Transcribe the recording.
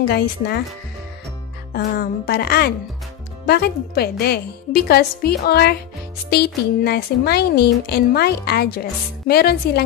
Guys, na paraan. Bakit pwede? Because we are stating na si my name and my address, meron silang